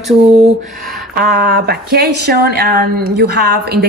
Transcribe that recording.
To a vacation and you have in the